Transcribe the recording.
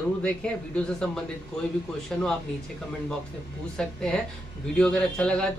जरूर देखें। वीडियो से संबंधित कोई भी क्वेश्चन हो आप नीचे कमेंट बॉक्स में पूछ सकते हैं। वीडियो अगर अच्छा लगा।